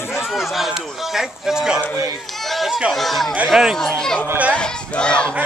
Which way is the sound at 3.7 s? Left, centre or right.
Centre.